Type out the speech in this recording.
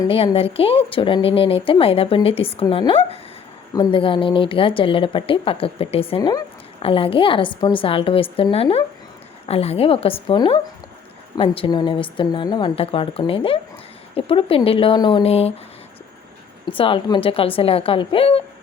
అండి అందరికీ. చూడండి, నేనైతే మైదా పిండి తీసుకున్నాను. ముందుగానే నీట్గా జల్లెడ పట్టి పక్కకు పెట్టేశాను. అలాగే అర స్పూన్ సాల్ట్ వేస్తున్నాను. అలాగే ఒక స్పూను మంచి నూనె వేస్తున్నాను, వంటకు వాడుకునేది. ఇప్పుడు పిండిలో నూనె సాల్ట్ మంచిగా కలిసేలా కలిపి.